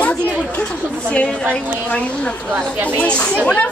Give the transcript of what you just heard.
No tiene por qué. Sí, hay una.